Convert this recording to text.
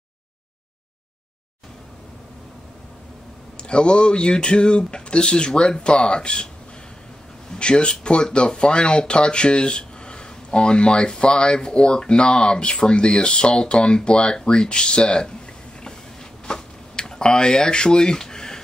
Hello YouTube, this is Red Fox. Just put the final touches on my 5 Orc Nobz from the Assault on Blackreach set. I actually